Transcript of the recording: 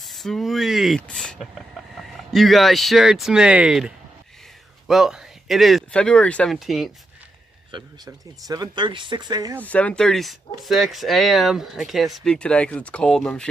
Sweet. You got shirts made. Well, it is February 17th. February 17th, 7:36 a.m. 7:36 a.m. I can't speak today because it's cold and I'm